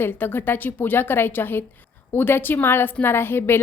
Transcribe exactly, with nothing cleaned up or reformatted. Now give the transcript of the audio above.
तर घटाची पूजा करायची आहे. उद्याची माळ असणार आहे बेला.